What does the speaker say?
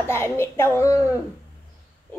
Tại miệt đông.